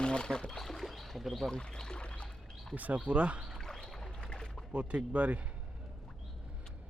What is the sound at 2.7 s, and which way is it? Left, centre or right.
Speech, right.